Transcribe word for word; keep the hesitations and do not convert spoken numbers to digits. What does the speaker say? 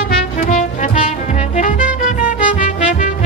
(no speech)